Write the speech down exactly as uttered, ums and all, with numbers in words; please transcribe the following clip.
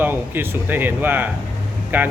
ต้องพิสูจน์ให้เห็นว่าการ